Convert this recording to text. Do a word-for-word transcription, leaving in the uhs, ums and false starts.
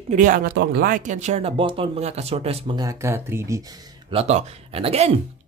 Nyo diha ang ato ang like and share na button, mga kasortes, mga ka three D Lotto. And again,